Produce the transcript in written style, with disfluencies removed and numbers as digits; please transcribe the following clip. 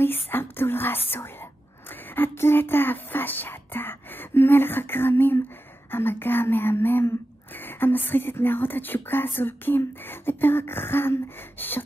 עבדול רסול, אתלט האהבה שאתה, מלך הכרמים, המגע המהמם, המסריט את נהרות התשוקה הזולגים לפרק חם.